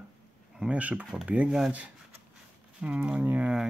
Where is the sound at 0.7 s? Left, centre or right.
Right.